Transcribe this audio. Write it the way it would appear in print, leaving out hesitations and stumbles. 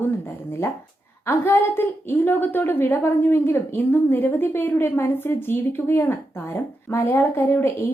ണ്ടായിരുന്നില്ല. അകാലത്തിൽ ഈ ലോകത്തോട് വിട പറഞ്ഞുവെങ്കിലും ഇന്നും നിരവധി പേരുടെ മനസ്സിൽ ജീവിക്കുകയാണ് താരം. മലയാളക്കരയുടെ.